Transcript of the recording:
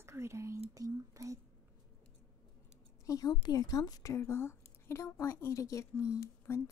Awkward or anything, but I hope you're comfortable. I don't want you to give me one.